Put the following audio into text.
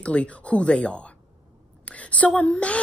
Who they are. So imagine.